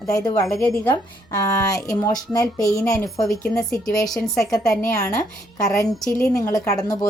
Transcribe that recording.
അതായത് വളരെയധികം emotional pain അനുഭവിക്കുന്ന സിറ്റുവേഷൻസൊക്കെ തന്നെയാണ് കറന്റിലി നിങ്ങൾ കടന്നു.